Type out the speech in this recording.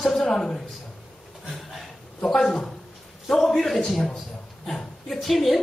점선하는 그림 있어요. 똑같지만 요거 위로 대칭 해보세요. 예. 이거 티민.